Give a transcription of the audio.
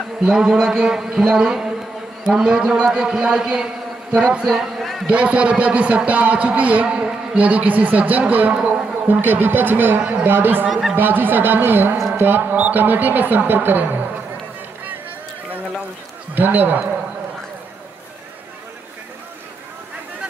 लवजोड़ा के खिलाड़ी और लवजोड़ा के खिलाड़ी की तरफ से 200 रुपये की सट्टा आ चुकी है। यदि किसी सज्जन को उनके विपक्ष में बाजी सटानी है तो आप कमेटी में संपर्क करेंगे। धन्यवाद।